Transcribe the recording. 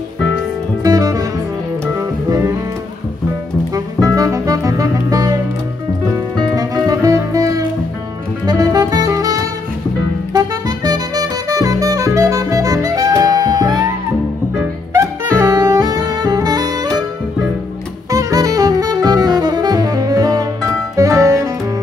(no speech)